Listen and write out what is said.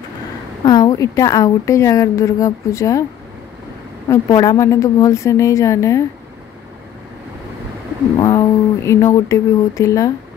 ଆଉ ଇଟା ଆଉ ଗୁଟେ ଜାଗାର ଦୁର୍ଗା ପୂଜା। ପଡ଼ା ମାନେ ତ ଭଲସେ ନାଇଁ ଜାନେ। ଆଉ ଇନ ଗୁଟେ ବି ହଉଥିଲା।